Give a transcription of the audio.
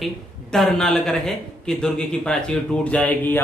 डर ना लग रहे कि दुर्ग की प्राचीर टूट जाएगी।